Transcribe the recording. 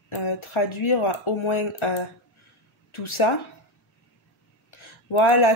Traduire au moins tout ça. Voilà.